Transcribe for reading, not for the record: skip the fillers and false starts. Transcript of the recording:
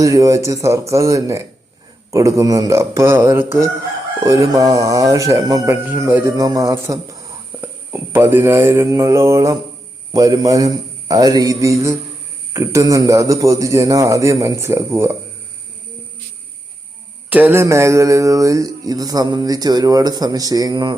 രൂപ വെച്ച് സർക്കാർ തന്നെ കൊടുക്കുന്നുണ്ട്. അപ്പോൾ അവർക്ക് ആ ക്ഷേമ പെൻഷൻ വരുന്ന മാസം പതിനായിരങ്ങളോളം വരുമാനം ആ രീതിയിൽ കിട്ടുന്നുണ്ട്. അത് പൊതുജനം ആദ്യം മനസ്സിലാക്കുക. ചില മേഖലകളിൽ ഇത് സംബന്ധിച്ച് ഒരുപാട് സംശയങ്ങൾ.